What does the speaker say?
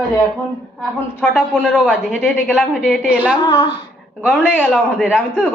এখন এখন 6টা 15 বাজে। হেঁটে হেঁটে গেলাম, হেঁটে হেঁটে এলাম, গরম লেগে গেল আমাদের। আমি তো।